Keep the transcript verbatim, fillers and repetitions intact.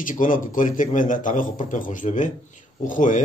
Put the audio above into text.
چی کنو کاری تک من طعمه خو پر خوش دبه و خوه.